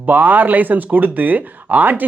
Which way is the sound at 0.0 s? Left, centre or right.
Right.